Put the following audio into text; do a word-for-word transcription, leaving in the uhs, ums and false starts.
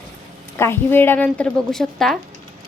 काही वेळानंतर बघू शकता.